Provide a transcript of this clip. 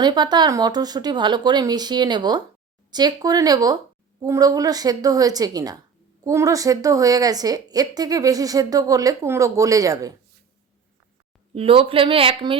ধনেপাতা আর মটরশুঁটি ভালো করে মিশিয়ে নেব। চেক করে নেব কুমড়োগুলো সেদ্ধ হয়েছে কিনা। কুমড়ো সেদ্ধ হয়ে গেছে। এর থেকে বেশি সেদ্ধ করলে কুমড়ো গলে যাবে। লো ফ্লেমে 1 মিনিট।